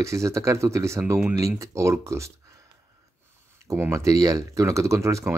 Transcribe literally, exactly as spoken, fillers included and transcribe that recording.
Existe esta carta utilizando un Link Orcust como material. Que bueno, que tú controles como.